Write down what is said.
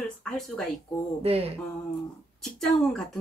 할 수가 있고 네. 직장원 같은.